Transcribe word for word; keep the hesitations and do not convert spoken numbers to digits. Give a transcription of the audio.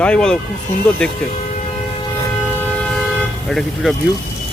তাই বলো, খুব সুন্দর দেখতে। এটা কিছুটা ভিউ।